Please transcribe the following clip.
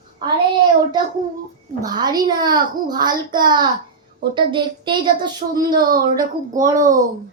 আরে ওটা খুব ভারী না, খুব হালকা। ওটা দেখতেই যত সুন্দর, ওটা খুব গরম।